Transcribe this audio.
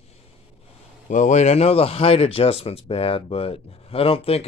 Well, wait, I know the height adjustment's bad, but I don't think